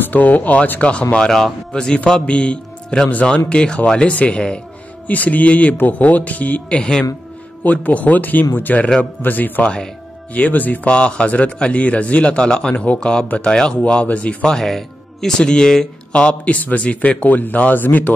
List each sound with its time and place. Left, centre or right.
0.0 s speech: left
1.3 s a man's voice: centre
5.0 s speech: left
10.9 s speech: left
14.5 s speech: centre; by 18.1 s left